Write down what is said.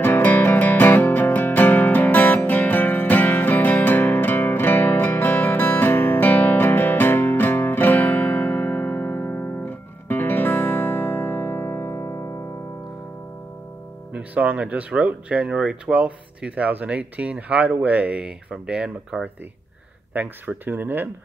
New song I just wrote, January 12th, 2018, Hideaway from Dan McCarthy. Thanks for tuning in.